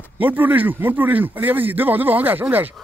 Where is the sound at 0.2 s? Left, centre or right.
Centre.